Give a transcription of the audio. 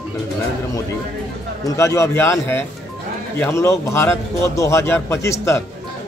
नरेंद्र मोदी, उनका जो अभियान है कि हम लोग भारत को 2025 तक।